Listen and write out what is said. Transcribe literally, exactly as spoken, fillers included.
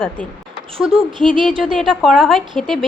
দিন। শুধু ঘি দিয়ে যদি এটা করা হয় খেতে।